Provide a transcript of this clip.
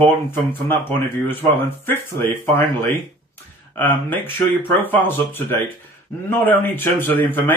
Important from that point of view as well. And fifthly, finally, make sure your profile's up to date, not only in terms of the information.